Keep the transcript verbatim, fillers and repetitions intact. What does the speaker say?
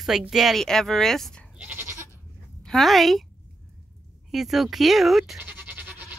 Like Daddy Everest. Hi. He's so cute.